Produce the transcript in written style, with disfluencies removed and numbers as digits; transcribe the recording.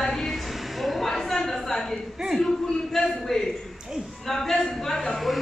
Kithi, ngokuba isandla sakhe silukhuni phezu kwethu naphezu kukaDagoni.